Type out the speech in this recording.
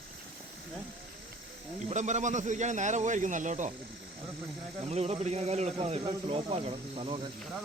ഇവിടം വരെ വന്ന സ്ഥിതിക്കാണ് നേരെ പോയിരിക്കും നല്ല കേട്ടോ. നമ്മളിവിടെ പിടിക്കുന്നേക്കാളും എളുപ്പമാണ്. ഇവിടെ സ്ലോപ്പാക്കണം സ്ഥലമൊക്കെ.